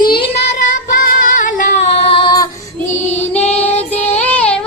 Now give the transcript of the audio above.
ದೀನರ ಬಾಲ ನೀನೇ ದೇವ.